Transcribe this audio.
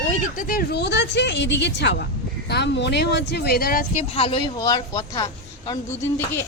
ওই দিকটাতে রোদ আছে, এদিকে ছাওয়া। তা মনে হচ্ছে ওয়েদার আজকে ভালোই হওয়ার কথা, কারণ দুদিন থেকে।